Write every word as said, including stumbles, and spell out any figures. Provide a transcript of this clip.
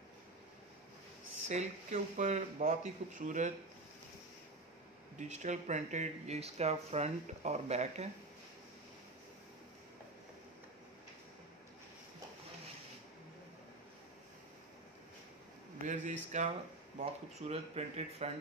Silk के ऊपर बहुत ही खूबसूरत डिजिटल प्रिंटेड, ये इसका फ्रंट और बैक है। वेयर इसका बहुत खूबसूरत प्रिंटेड फ्रंट।